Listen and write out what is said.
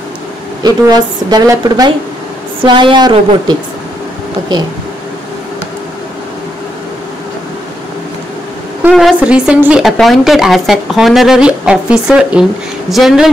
It was developed by Swaya Robotics. Okay. Who was recently appointed as an honorary officer in General